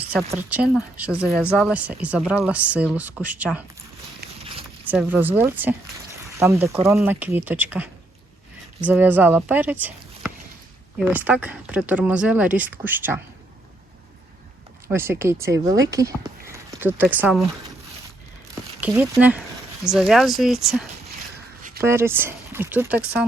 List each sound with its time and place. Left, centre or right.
0.1 s speech: centre
4.2 s a sound: right
4.9 s speech: centre
14.8 s speech: centre
18.8 s speech: centre